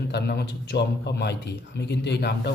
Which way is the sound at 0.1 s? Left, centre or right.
Left.